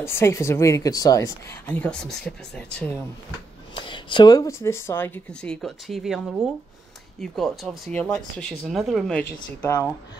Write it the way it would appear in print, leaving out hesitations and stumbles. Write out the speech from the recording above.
Safe is a really good size, and you've got some slippers there too. So over to this side, you can see you've got TV on the wall. You've got obviously your light switches, another emergency bell.